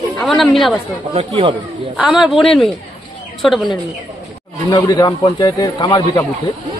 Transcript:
আমার নাম মিনা বাসু। আপনার কি হবে? আমার বোনের মেয়ে, ছোট বোনের মেয়ে। বিন্নাগুড়ি গ্রাম পঞ্চায়েতের কামারভিটা বুথে।